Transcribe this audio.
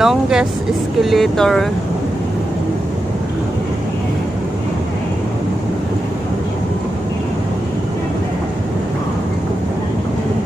Longest escalator.